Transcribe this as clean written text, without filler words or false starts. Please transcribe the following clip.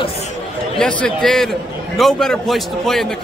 Yes, it did. No better place to play in the